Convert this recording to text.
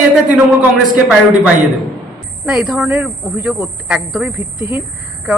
এতে তৃণমূল কংগ্রেসকে প্রায়োরিটি পাইয়ে দেব। না, এই ধরনের অভিযোগ একদমই ভিত্তিহীন। কারণ